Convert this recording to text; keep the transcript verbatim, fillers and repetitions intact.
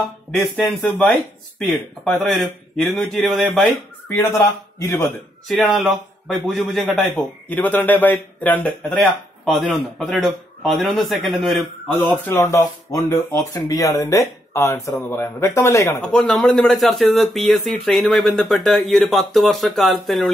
Distance by speed. അപ്പൊ എത്ര വരും? ഇരുന്നൂറ്റി ഇരുപത് ബൈ സ്പീഡ് എത്ര? ഇരുപത്. ശരിയാണല്ലോ. അപ്പൊ ഈ പൂജ്യം പൂജ്യം കട്ടായി പോകും. ഇരുപത്തിരണ്ട് ബൈ രണ്ട് എത്രയാ? പതിനൊന്ന്. അപ്പൊ എത്ര ഇടും? പതിനൊന്ന് സെക്കൻഡ് എന്ന് വരും. അത് ഓപ്ഷനിലുണ്ടോ? ഉണ്ട്. ഓപ്ഷൻ ബി ആണ് ഇതിന്റെ ആൻസർ എന്ന് പറയുന്നത്. വ്യക്തമല്ലേ കണക്ക്? അപ്പോൾ നമ്മൾ ഇന്നിവിടെ ചർച്ച ചെയ്തത് P S C ട്രെയിനുമായി ബന്ധപ്പെട്ട് ഈ ഒരു പത്ത് വർഷക്കാലത്തിനുള്ളിൽ.